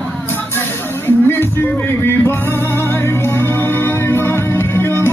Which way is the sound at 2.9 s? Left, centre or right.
Left.